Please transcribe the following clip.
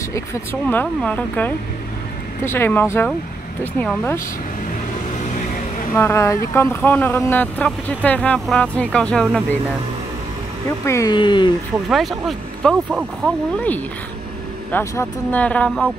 Ik vind het zonde, maar oké. Het is eenmaal zo. Het is niet anders. Maar je kan er gewoon er een trappetje tegenaan plaatsen en je kan zo naar binnen. Joepie. Volgens mij is alles boven ook gewoon leeg. Daar staat een raam open.